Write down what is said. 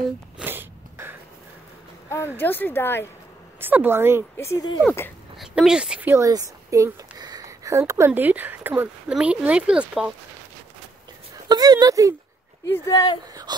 Joseph died. Stop lying. Yes, he did. Look. Let me just feel his thing. Come on, dude. Come on. Let me feel his paw. I feel nothing. He's dead.